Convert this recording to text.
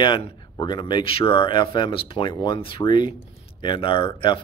Again, we're going to make sure our FM is 0.13 and our